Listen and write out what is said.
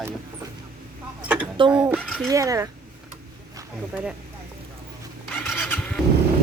ตรงที่แยกเลยนะ ไปได้.